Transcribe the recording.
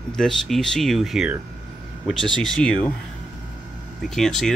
This ECU here, which this ECU, if you can't see it,